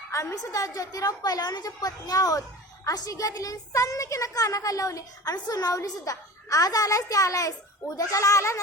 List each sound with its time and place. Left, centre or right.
0.1 s a woman's voice: left